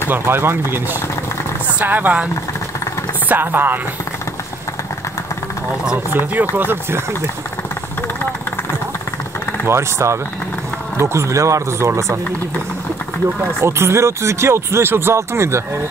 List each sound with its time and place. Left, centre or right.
0.1 s speech: right
1.8 s speech: right
3.3 s speech: right
6.5 s speech: right
9.7 s speech: right
13.6 s speech: right